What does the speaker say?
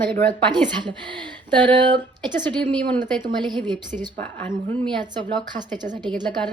माझ्या डोळ्यात पाणी झालं. तर याच्यासाठी मी म्हणत आहे तुम्हाला हे वेब सिरीज पहा आणि म्हणून मी आजचा ब्लॉग खास त्याच्यासाठी घेतला, कारण.